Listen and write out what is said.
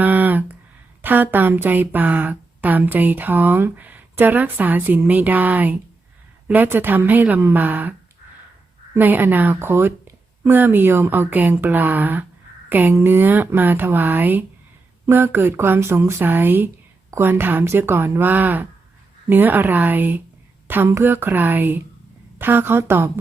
าก ถ้าตามใจปาก ตามใจท้อง จะรักษาศีลไม่ได้ และจะทำให้ลำบาก ในอนาคต เมื่อมีโยมเอาแกงปลา แกงเนื้อมาถวาย เมื่อเกิดความสงสัย ควรถามเสียก่อนว่า เนื้ออะไร ทำเพื่อใคร ถ้าเขาตอบ